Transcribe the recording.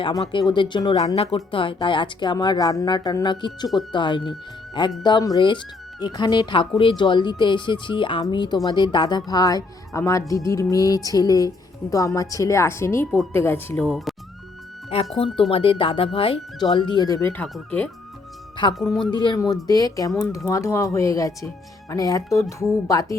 আমাকে ওদের জন্য রান্না করতে হয়, তাই আজকে আমার রান্না টান্না কিচ্ছু করতে হয়নি, একদম রেস্ট। এখানে ঠাকুরের জল দিতে এসেছি আমি, তোমাদের দাদা ভাই, আমার দিদির মেয়ে, ছেলে, কিন্তু আমার ছেলে আসেনি, পড়তে গেছিলো। এখন তোমাদের দাদা ভাই জল দিয়ে দেবে ঠাকুরকে। ঠাকুর মন্দিরের মধ্যে কেমন ধোঁয়া ধোঁয়া হয়ে গেছে, মানে এত ধূপ বাতি।